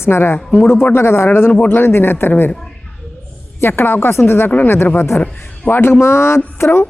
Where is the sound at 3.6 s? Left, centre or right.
Left.